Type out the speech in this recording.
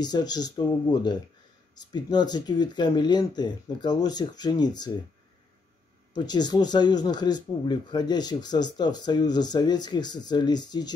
1956 года с 15 витками ленты на колосьях пшеницы. По числу союзных республик, входящих в состав Союза Советских Социалистических.